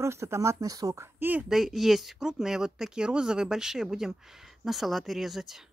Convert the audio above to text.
Просто томатный сок. И да, есть крупные, вот такие розовые, большие, будем на салаты резать.